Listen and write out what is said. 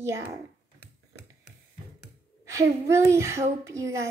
Yeah. I really hope you guys